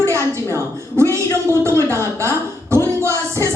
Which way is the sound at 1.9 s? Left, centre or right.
Right.